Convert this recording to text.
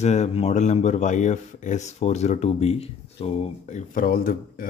Model number YFS402B. So for all the